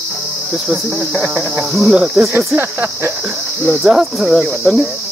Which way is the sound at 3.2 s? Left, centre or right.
Right.